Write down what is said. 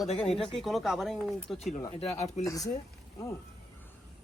দেখেন, এটা কি কোনো কাভারিং তো ছিল না। এটা 8 মিলি দিছে। হ্যাঁ।